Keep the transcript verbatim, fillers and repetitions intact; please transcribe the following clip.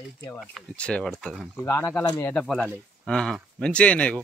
ఇచ్చే పడుతుంది. ఈ వానాకాలం ఈత పొలాలు. ఆహా, మంచిగా అయినాయి.